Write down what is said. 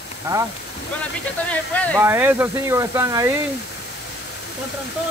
¿Ah? Con la bicha también se puede. Va, esos 5 que están ahí. Contra.